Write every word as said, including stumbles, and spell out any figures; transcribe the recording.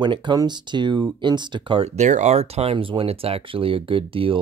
When it comes to Instacart, there are times when it's actually a good deal.